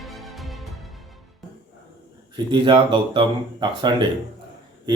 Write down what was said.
Kshitija Gautam Taksande.